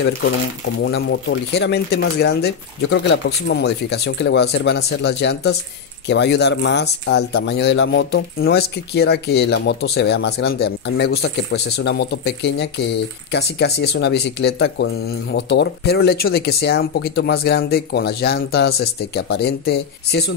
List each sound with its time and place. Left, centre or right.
0.8 s speech: left